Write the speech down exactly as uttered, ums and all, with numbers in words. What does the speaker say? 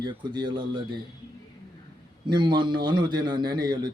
ಕುದಿಯಲಲ್ಲದೆ ನಿಮ್ಮನ್ನು ಅನುದಿನ ನೆನೆಯಲು.